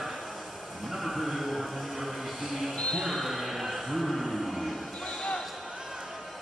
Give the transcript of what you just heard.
Number 2 for NUAC, Darius Cruz.